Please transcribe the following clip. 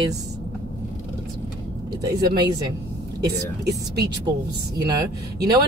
Is amazing. It's speech balls, you know. You know when